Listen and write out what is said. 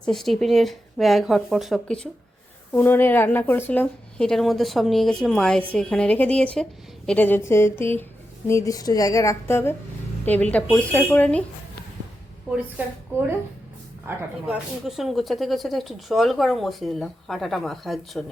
সে টিফিনের bag, hotpot সব কিছু উনুনে রান্না করেছিলাম, এটার মধ্যে সব নিয়ে গেছিলাম, মা এসে এখানে রেখে দিয়েছে। এটা যথারীতি নির্দিষ্ট জায়গায় রাখতে হবে। টেবিলটা পরিষ্কার করে নিই, পরিষ্কার করে আটাটা বাসন কুসন গোছাতে গোছাতে একটু জল গরম বসিয়ে দিলাম আটাটা মাখার জন্য।